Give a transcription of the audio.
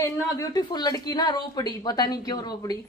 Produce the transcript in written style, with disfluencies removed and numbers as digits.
इतना ब्यूटीफुल लड़की ना रो पड़ी, पता नहीं क्यों रो पड़ी।